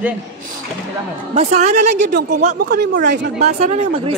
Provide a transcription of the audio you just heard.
Basahan na lang yun dong. Kung wa mo kami mo rice, magbasa na lang mag.